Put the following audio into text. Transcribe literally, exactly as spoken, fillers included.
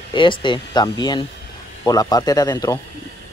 Este también por la parte de adentro.